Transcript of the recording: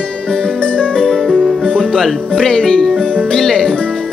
Junto al Predi, dile.